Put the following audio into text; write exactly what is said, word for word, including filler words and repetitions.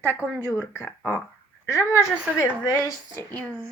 Taką dziurkę, o, że może sobie wyjść i.